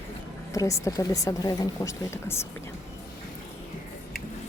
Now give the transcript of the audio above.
350 гривень коштує така сукня.